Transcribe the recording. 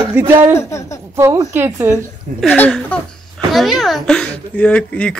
Bir tane pamuk getir. Tabii mi? Yok.